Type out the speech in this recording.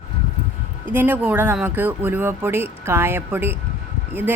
ഇതിന്റെ കൂടെ നമുക്ക് ഉലുവപ്പൊടി, കായപ്പൊടി.